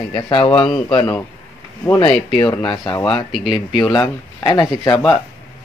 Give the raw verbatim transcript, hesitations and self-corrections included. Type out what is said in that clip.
Kasawang ko ano, muna pure na asawa, tiglimpyo lang. Ay nasiksaba.